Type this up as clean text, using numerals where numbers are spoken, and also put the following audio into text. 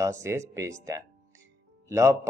Losses base 10 log.